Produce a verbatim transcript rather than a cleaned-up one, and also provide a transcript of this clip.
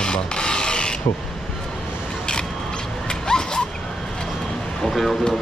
吧。好。 OK OK。